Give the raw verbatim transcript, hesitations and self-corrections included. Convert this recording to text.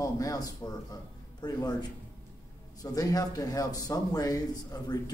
Mass for a pretty large. So they have to have some ways of reducing.